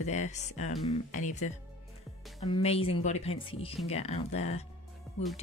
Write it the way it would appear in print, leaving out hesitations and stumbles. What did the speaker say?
This, any of the amazing body paints that you can get out there will